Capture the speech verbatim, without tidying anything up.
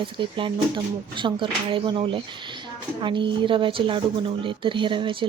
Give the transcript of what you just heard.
काही प्लॅन नव्हता, मग शंकरपाळे बनवले आणि रव्याचे लाडू बनवले. तर हे रव्याचे.